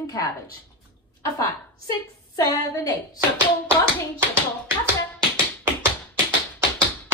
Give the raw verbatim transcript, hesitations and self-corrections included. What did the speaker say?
Cabbage. A five, six, seven, eight. Shuffle, ball change, shuffle, half step.